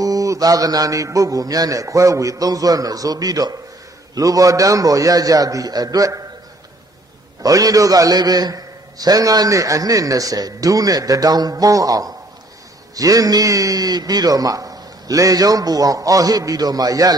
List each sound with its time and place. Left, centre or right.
0.0 s a man's voice: right
7.4 s a man's voice: right